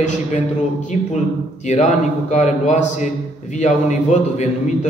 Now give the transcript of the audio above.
Și pentru chipul tiranic cu care luase via unei văduve numită.